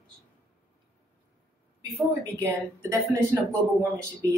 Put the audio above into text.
Before we begin, the definition of global warming should be